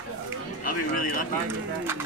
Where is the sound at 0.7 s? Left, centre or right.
Left.